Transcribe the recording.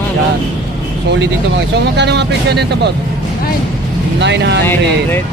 Yan. Solid dito mga. So magkano mga presyo nito, boss? 900. 900.